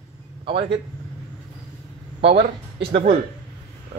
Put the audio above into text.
Apa lagi? Power is the full.